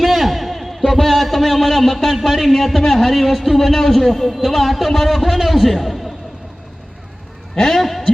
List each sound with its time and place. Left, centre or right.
0.0 s a man's voice: centre
7.5 s a man's voice: centre
7.8 s speech: centre